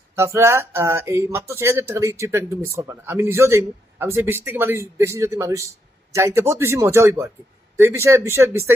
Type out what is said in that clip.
তো আপনারা এই মাত্র 4000 টাকার এই ট্রিপটা কিন্তু মিস করবা না। আমি নিজেও যাইমু, আমি সেই বেশি থেকে মানুষ বেশি যদি মানুষ যাইতে বহুত বেশি মজা হইব আর কি। তো এই বিষয়ে বিস্তারিত।